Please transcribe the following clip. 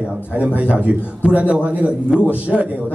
阳才能拍下去，不然的话，那个如果12点有。